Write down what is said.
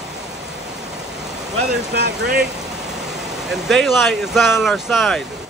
Weather's not great, and daylight is not on our side.